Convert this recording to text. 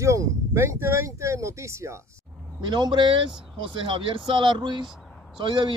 2020 Noticias. Mi nombre es José Javier Sala Ruiz, soy de